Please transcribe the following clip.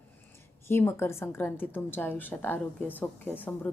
ही मकर संक्रांती तुमच्या आयुष्यात आरोग्य, सौख्य, समृद्धी.